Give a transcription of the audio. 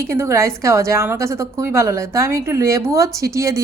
কিন্তু রাইস খাওয়া যায়। আমার কাছে তো খুবই ভালো লাগে। তো আমি একটু লেবুও ছিটিয়ে দিই।